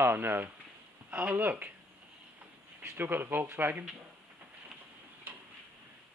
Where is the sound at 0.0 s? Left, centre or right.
Right.